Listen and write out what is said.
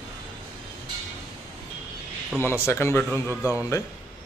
ఇప్పుడు మనం second bedroom చూద్దామండి.